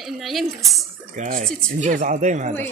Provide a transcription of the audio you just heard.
نعيا نجلس. إنجاز عظيم هذا.